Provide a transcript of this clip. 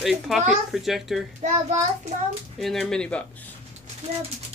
A pocket projector in their mini box.